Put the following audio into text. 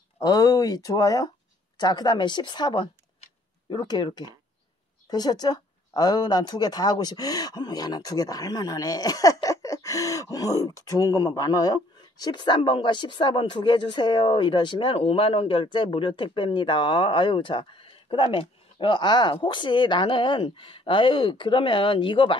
어우, 좋아요. 자, 그 다음에 14번. 요렇게, 요렇게. 되셨죠? 아유, 난 두 개 다 하고 싶. 어머, 야, 난 두 개 다 할만하네. 어머, 좋은 것만 많아요. 13번과 14번 두 개 주세요. 이러시면 5만원 결제 무료 택배입니다. 아유, 자, 그 다음에, 혹시 나는, 아유, 그러면 이거